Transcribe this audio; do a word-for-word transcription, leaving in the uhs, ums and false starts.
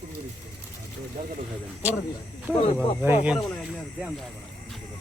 পরে।